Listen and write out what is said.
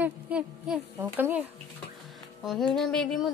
Here, here. Oh, come here. Oh, here na baby mo.